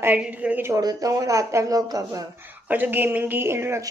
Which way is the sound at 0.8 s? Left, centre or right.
Right.